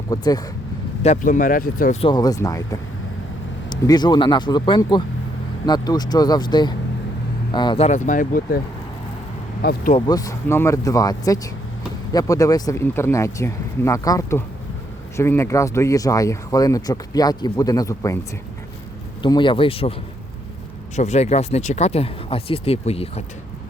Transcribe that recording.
Оцих тепломереж і цього всього ви знаєте. Біжу на нашу зупинку, на ту, що завжди. Зараз має бути автобус номер 20. Я подивився в інтернеті на карту, що він якраз доїжджає хвилиночок 5 і буде на зупинці. Тому я вийшов, щоб вже якраз не чекати, а сісти і поїхати.